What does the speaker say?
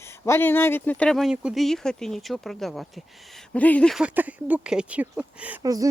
Валі навіть не треба нікуди їхати, нічого продавати. В неї не вистачає букетів. Розумієте?